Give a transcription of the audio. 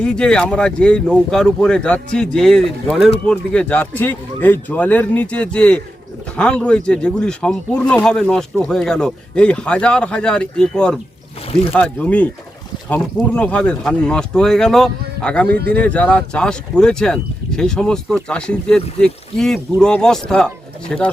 এই যে আমরা যে নৌকার উপরে যাচ্ছি, যে জলের উপর দিকে যাচ্ছি, এই জলের নিচে যে ধান রয়েছে যেগুলি সম্পূর্ণভাবে নষ্ট হয়ে গেল, এই হাজার হাজার একর বিঘা জমি সম্পূর্ণভাবে ধান নষ্ট হয়ে গেল। আগামী দিনে যারা চাষ করেছেন সেই সমস্ত চাষিদের যে কি দুরবস্থা সেটা।